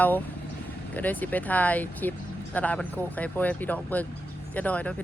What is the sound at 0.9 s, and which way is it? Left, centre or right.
Speech, centre.